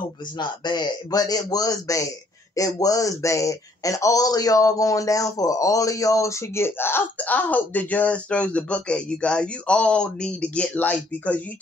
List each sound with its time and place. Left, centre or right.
0.8 s a man's voice: left
7.2 s speech: left